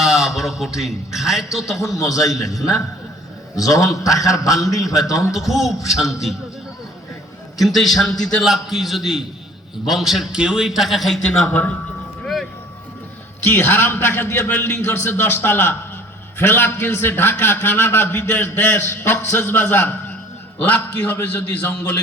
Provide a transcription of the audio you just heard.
বড় কঠিন। খায় তো তখন মজাই লাগে না, যখন টাকার বান্ডিল পায় তখন তো খুব শান্তি। কিন্তু এই শান্তিতে লাভ কি যদি বংশের কেউ এই টাকা খাইতে না পারে? কি হারাম টাকা দিয়ে বিল্ডিং করছে 10 তলা, ফ্ল্যাট কিনছে ঢাকা, কানাডা, বিদেশ, দেশ, কক্সবাজার, লাভ কি হবে যদি জঙ্গলে?